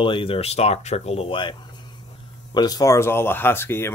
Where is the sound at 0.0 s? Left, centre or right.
Left.